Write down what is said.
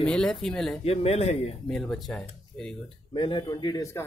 Mail है female है? ये मेल है, ये मेल बच्चा है। Very good. Mail है, 20 डेज का।